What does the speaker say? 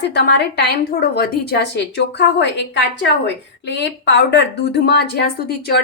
તમારે ટાઈમ થોડો વધી જશે. ચોખા હોય એ કાચા હોય એટલે એ પાવડર દૂધમાં જ્યાં સુધી ચડે.